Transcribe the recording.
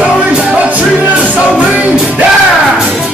Sorry, but treat us so mean. Yeah!